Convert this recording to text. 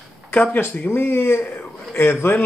Κάποια στιγμή εδώ.